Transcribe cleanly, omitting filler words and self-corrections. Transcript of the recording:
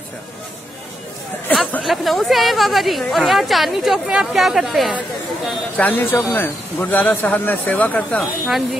आप लखनऊ से आए बाबा जी, और यहाँ चांदनी चौक में आप क्या करते हैं? चांदनी चौक में गुरुद्वारा साहब में सेवा करता हूँ। हाँ जी।